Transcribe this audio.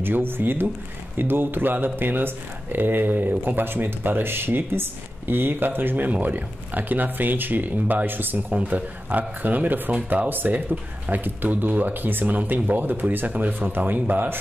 De ouvido, e do outro lado apenas o compartimento para chips e cartão de memória. Aqui na frente, embaixo, se encontra a câmera frontal, certo? Aqui tudo, aqui em cima não tem borda, por isso a câmera frontal é embaixo.